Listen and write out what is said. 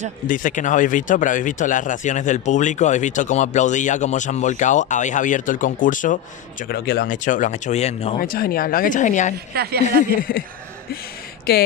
Dices que no os habéis visto, pero habéis visto las reacciones del público, habéis visto cómo aplaudía, cómo se han volcado, habéis abierto el concurso. Yo creo que lo han hecho bien, ¿no? Lo han hecho genial, lo han hecho genial. Gracias, gracias. Que